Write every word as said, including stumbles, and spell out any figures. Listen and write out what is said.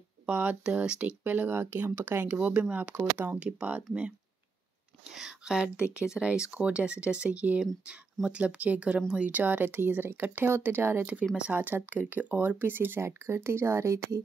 बाद स्टिक पे लगा के हम पकाएंगे, वो भी मैं आपको बताऊंगी बाद में। खैर देखिए ज़रा इसको जैसे जैसे ये मतलब कि गर्म हुई जा रहे थे, ये ज़रा इकट्ठे होते जा रहे थे, फिर मैं साथ साथ करके और पीसेस ऐड करती जा रही थी।